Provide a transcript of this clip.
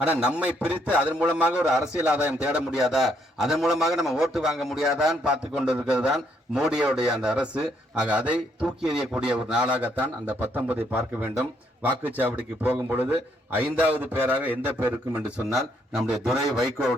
ஆனா நம்மை பிரித்து அதன் மூலமாக ஒரு அரசியல் ஆதாயம் தேட முடியாதா, அதன் மூலமாக நம்ம ஓட்டு வாங்க முடியாதான்னு பார்த்து கொண்டிருக்கிறது தான் மோடியோடைய அந்த அரசு. ஆக அதை தூக்கி எறியக்கூடிய ஒரு நாளாகத்தான் அந்த 19 பார்க்க வேண்டும். வாக்குச்சாவடிக்கு போகும் பொழுது ஐந்தாவது பேராக எந்த பேருக்கும் என்று சொன்னால் நம்முடைய துரை வைகோ.